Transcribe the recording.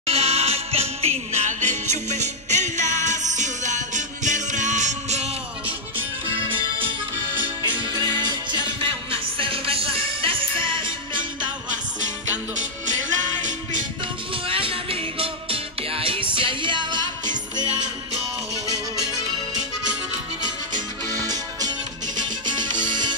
La cantina del Chupe en la ciudad de Durango. Entre echarme una cerveza, de sed me andaba secando. Me la invitó un buen amigo y ahí se hallaba pisteando.